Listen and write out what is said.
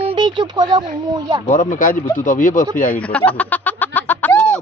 भी चुप हो जाओ मुया। बर्फ में का जीबू तू तो अभी बर्फ आ गेल बाड़ू।